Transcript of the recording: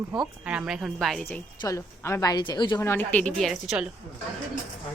হোক, আর আমরা এখন বাইরে যাই। চলো আমরা বাইরে যাই, ওই যখন অনেক টেডি বিয়ার আছে, চলো।